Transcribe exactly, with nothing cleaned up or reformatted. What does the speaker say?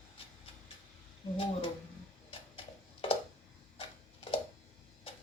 Гору.